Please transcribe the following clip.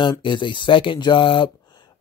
is a second job.